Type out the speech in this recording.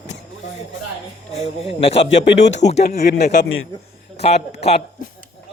นะครับ อย่าไปดูถูกอย่างอื่นนะครับนี่ ขาด